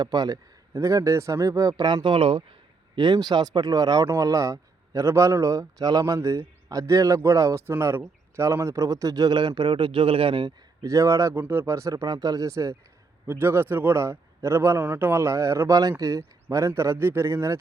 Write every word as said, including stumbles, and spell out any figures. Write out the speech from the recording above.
చెప్పాలి. ఎందుకంటే సమీప ప్రాంతంలో ఎయిమ్స్ హాస్పిటల్ రావడం వల్ల ఎర్రబాలెంలో చాలామంది అద్దె ఇళ్ళకు కూడా వస్తున్నారు. చాలామంది ప్రభుత్వ ఉద్యోగులు కానీ, ప్రైవేట్ ఉద్యోగులు కానీ, విజయవాడ, గుంటూరు పరిసర ప్రాంతాలు చేసే ఉద్యోగస్తులు కూడా ఎర్రబాలెం ఉండటం వల్ల ఎర్రబాలెంకి మరింత రద్దీ పెరిగిందని.